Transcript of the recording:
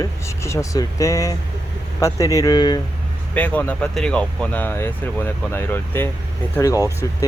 시키셨을 때 배터리를 빼거나 배터리가 없거나 AS를 보냈거나 이럴 때 배터리가 없을 때.